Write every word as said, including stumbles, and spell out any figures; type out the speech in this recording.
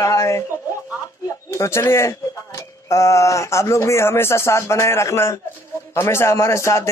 रहा है। तो चलिए, आप लोग भी हमेशा साथ बनाए रखना, हमेशा हमारे साथ।